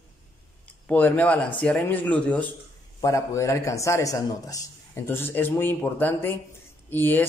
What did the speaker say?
Poderme balancear en mis glúteos para poder alcanzar esas notas. Entonces es muy importante y es